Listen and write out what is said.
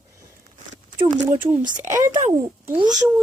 좀 뭔가 좀 세다고.